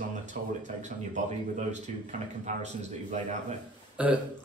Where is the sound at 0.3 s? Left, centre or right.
Right.